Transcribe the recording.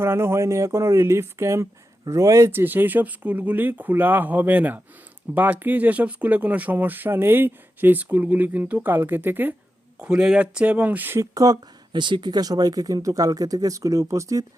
সরানো হয়নি, এখনও রিলিফ ক্যাম্প রয়েছে, সেই সব স্কুলগুলি খোলা হবে না। বাকি যেসব স্কুলে কোনো সমস্যা নেই সেই স্কুলগুলি কিন্তু কালকে থেকে খুলে যাচ্ছে এবং শিক্ষক শিক্ষিকা সবাইকে কিন্তু কালকে থেকে স্কুলে উপস্থিত।